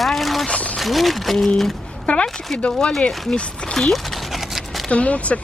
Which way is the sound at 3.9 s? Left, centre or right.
Centre.